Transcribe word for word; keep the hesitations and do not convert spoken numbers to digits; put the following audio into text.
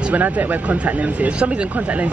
So when I don't wear contact lenses, for some reason contact lenses